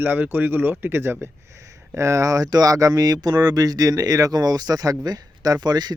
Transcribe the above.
লাউয়ের কড়িগুলো টিকে যাবে। হয়তো আগামী 15-20 দিন এরকম অবস্থা থাকবে, তারপরে।